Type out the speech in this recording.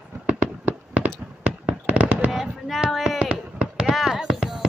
The grand finale! Yes! There we go.